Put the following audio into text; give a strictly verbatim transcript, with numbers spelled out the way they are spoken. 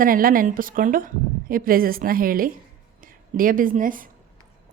ಅದನ್ನೆಲ್ಲ ನೆನಪಿಸ್ಕೊಂಡು ಈ ಫ್ರೇಸಸ್ನ ಹೇಳಿ. Dear business.